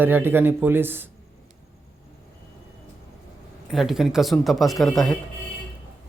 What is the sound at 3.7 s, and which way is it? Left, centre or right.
A man's voice, centre.